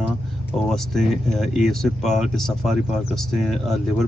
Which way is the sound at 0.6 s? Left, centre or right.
Centre.